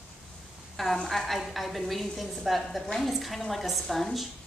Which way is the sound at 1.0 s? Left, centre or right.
Centre.